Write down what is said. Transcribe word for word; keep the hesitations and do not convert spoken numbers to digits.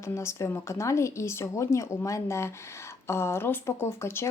На своєму каналі. І сьогодні у мене розпаковка.